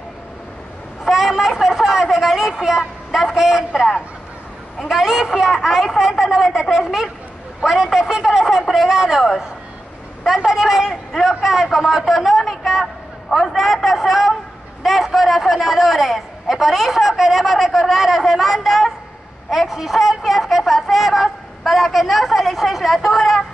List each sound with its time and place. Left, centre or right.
1.1 s a sound: centre
3.3 s a man's voice: centre
3.7 s a woman's voice: centre
10.2 s a man's voice: centre
13.3 s a sound: centre
14.8 s a man's voice: centre